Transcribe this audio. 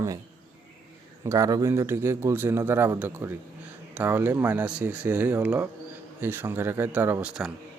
গাঢ় বিন্দুটিকে গোল চিহ্ন দ্বারা আবদ্ধ করি, তাহলে -6 এই হলো এই সংখ্যা রেখায় তার অবস্থান।